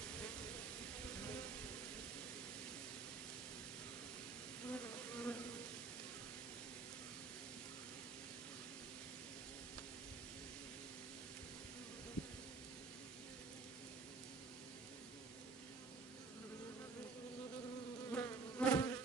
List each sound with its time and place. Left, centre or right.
4.6 s bee: centre
18.1 s bee: centre